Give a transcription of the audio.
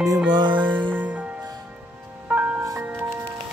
Anyone.